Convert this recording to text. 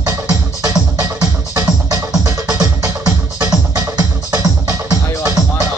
أيوه يا جماعة.